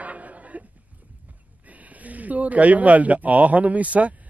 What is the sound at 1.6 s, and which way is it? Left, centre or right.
Speech, right.